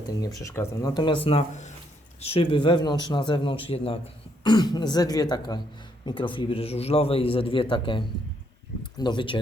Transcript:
Nie przeszkadza. Natomiast na szyby wewnątrz, na zewnątrz jednak ze dwie takie mikrofibry żużlowe i ze dwie takie do wycierania.